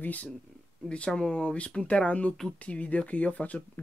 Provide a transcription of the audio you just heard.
diciamo, vi spunteranno tutti i video che io faccio.